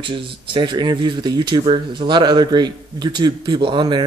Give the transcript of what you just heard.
Which stands for Interviews with a YouTuber. There's a lot of other great YouTube people on there.